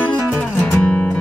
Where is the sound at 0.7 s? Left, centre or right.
Centre.